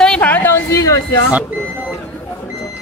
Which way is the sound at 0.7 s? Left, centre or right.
Left.